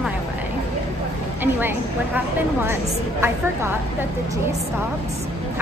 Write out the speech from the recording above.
My way. Anyway, what happened was I forgot that the G stops.